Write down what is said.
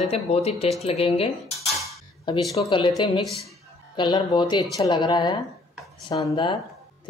लेते हैं, बहुत ही टेस्ट लगेंगे। अब इसको कर लेते हैं मिक्स। कलर बहुत ही अच्छा लग रहा है, शानदार।